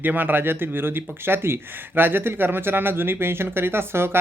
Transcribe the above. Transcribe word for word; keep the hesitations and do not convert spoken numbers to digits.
विद्यमान राज्यातील विरोधी पक्षातील राज्यातील कर्मचाऱ्यांना जुनी पेन्शनकरिता सहकार्य.